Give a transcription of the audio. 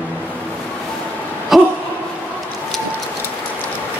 はっ。